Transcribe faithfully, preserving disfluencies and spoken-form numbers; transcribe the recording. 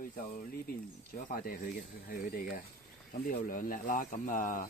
就呢邊仲有一塊地佢嘅，係佢哋嘅。咁呢度兩叻啦，咁啊。